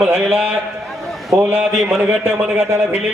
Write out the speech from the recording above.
झालेला आहे. पोलादी मनगट मनगटाला भिले.